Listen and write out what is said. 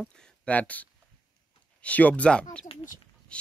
That she observed.